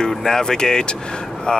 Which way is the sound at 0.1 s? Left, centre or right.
Centre.